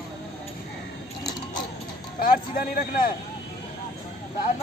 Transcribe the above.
पैर सीधा नहीं रखना है, पैर।